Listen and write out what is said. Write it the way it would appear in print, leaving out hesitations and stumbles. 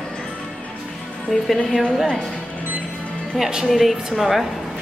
We've been here all day. We actually leave tomorrow.